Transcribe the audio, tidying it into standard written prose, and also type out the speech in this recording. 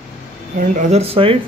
And other side.